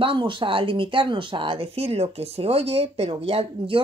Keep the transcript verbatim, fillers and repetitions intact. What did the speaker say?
Vamos a limitarnos a decir lo que se oye, pero ya yo.